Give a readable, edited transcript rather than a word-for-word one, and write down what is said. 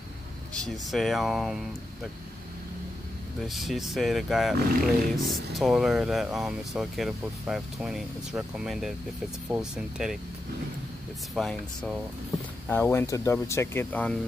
She say the guy at the place told her that it's okay to put 520. It's recommended if it's full synthetic, it's fine. So I went to double check it on.